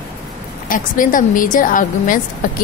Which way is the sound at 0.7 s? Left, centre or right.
Left.